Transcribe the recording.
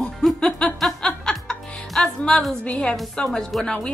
Us mothers be having so much going on. We